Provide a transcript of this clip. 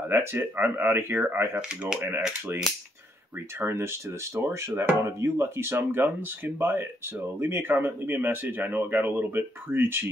That's it. I'm out of here. I have to go and actually return this to the store so that one of you lucky Sumguns can buy it. So leave me a comment, leave me a message. I know it got a little bit preachy